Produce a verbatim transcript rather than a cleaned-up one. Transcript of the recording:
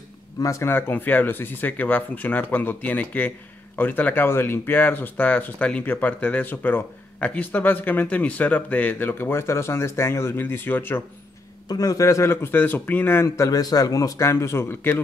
Más que nada confiable, o sea, sí sé que va a funcionar cuando tiene que. Ahorita la acabo de limpiar, eso está, eso está limpia aparte de eso, pero aquí está básicamente mi setup de, de lo que voy a estar usando este año dos mil dieciocho. Pues me gustaría saber lo que ustedes opinan, tal vez algunos cambios o qué.